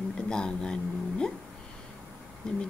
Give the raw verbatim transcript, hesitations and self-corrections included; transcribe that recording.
දාගන්න ඕන. දැන්.